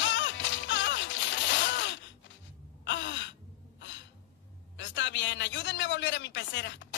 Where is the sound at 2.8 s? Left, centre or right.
Left.